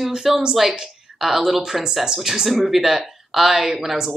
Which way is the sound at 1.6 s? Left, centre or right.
Right.